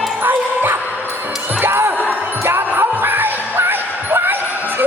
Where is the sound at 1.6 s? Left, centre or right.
Right.